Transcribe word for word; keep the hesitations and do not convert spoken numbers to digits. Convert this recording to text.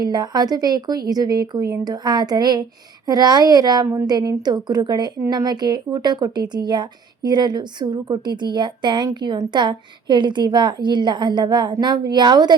ಇಲ್ಲ ಅದು ಬೇಕು ಇದು ಬೇಕು ಎಂದು. ಆದರೆ ರಾಯರ ಮುಂದೆ ನಿಂತು, ಗುರುಗಳೇ ನಮಗೆ ಊಟ ಕೊಟ್ಟಿದ್ದೀಯಾ, ಇರಲು ಸೂರು ಕೊಟ್ಟಿದ್ದೀಯಾ, thank you ಅಂತ ಹೇಳಿದ್ದೀವಾ? ಇಲ್ಲ ಅಲ್ಲವಾ? ನಾವು ಯಾವುದಕ್ಕೆ.